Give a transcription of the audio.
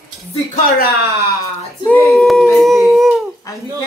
Zikora. Today is his birthday. And we